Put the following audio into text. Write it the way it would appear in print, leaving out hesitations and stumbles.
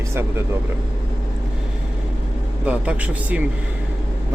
І все буде добре. Да, так що всім.